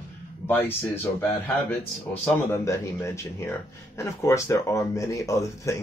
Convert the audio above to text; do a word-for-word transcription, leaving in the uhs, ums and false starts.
vices or bad habits, or some of them that he mentioned here. And of course, there are many other things.